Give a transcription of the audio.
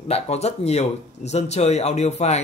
Đã có rất nhiều dân chơi audiophile.